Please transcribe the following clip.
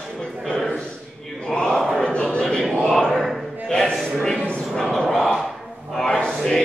With thirst, you offer the living water that springs from the rock, our Savior.